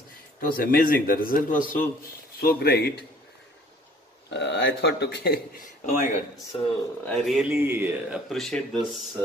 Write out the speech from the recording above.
It was amazing. The result was so, so great. I thought, okay, oh my God. So I really appreciate this.